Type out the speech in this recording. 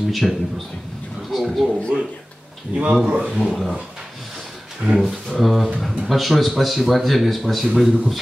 Замечательный просто. Гоу, будет? Не вопрос. Да. Вот. Большое спасибо, отдельное спасибо Игорю.